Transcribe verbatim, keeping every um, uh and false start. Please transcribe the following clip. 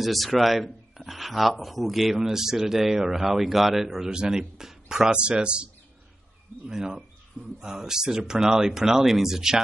Describe how, who gave him the Siddha or how he got it, or there's any process. You know, uh, Siddha Pranali. Pranali means a channel.